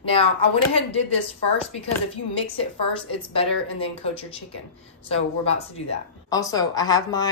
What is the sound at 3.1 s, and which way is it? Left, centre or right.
A woman's voice, centre.